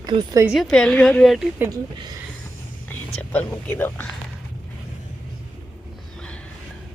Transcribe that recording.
ખુશ થઈ છે, પહેલી વાર બેઠી ને એટલે. અહીંયા ચપ્પલ મૂકી દો.